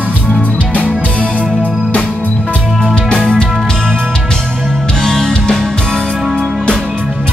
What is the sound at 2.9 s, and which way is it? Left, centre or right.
Music, left.